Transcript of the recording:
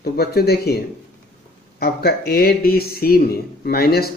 तो बच्चों देखिए आपका ADC में माइनस।